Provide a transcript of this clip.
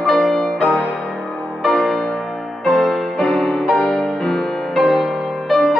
(no speech)